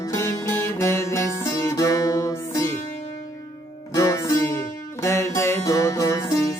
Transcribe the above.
Mi, mi, re, re, si, do, si. Do, si, re, re, do, do, si.